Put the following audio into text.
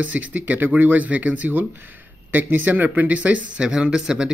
60। Category wise vacancy হ'ল technician apprentice 770।